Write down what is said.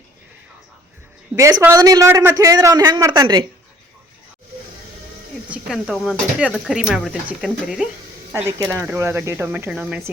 ಬೇಯಿಸ್ಕೊಳ್ಳೋದನ್ನ ಇಲ್ಲ ನೋಡ್ರಿ. ಮತ್ತೆ ಹೇಳಿದ್ರೆ ಅವ್ನು ಹೆಂಗೆ ಮಾಡ್ತಾನೆ ರೀ. ಚಿಕನ್ ತೊಗೊಂಬಂದೈತ್ರಿ, ಅದು ಕರಿ ಮಾಡಿಬಿಡ್ತೀವಿ, ಚಿಕನ್ ಕರಿ ರೀ. ಅದಕ್ಕೆಲ್ಲ ನೋಡ್ರಿ ಉಳ್ಳಾಗಡ್ಡಿ, ಟೊಮೆಟೊ ಹಣ್ಣು, ಮೆಣಸಿನ.